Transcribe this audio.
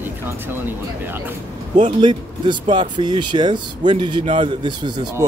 You can't tell anyone about. What lit the spark for you, Shez? When did you know that this was the sport?